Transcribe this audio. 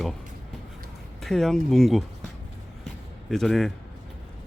태양문구. 예전에.